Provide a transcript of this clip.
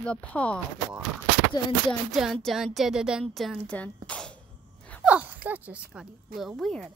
The paw walk. Dun dun dun dun dun dun dun dun dun. Well, that just got a little weird.